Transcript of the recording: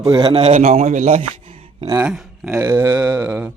เปื่อนะน้องไม่เป็นไร นะ เออ